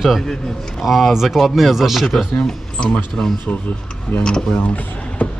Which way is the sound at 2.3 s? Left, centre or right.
Centre.